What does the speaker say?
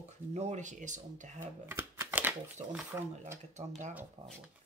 Nodig is om te hebben of te ontvangen. Laat ik het dan daarop houden.